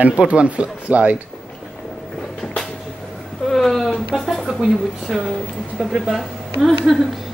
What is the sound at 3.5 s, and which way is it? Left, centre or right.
A woman's voice, centre.